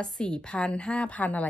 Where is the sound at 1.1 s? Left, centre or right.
Left.